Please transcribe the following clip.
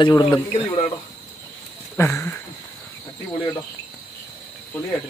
ചൂടുണ്ട്. ഭയങ്കര ചൂടാട്ടോ. അടിപൊളി കേട്ടോ, പൊളിയായിട്ട്.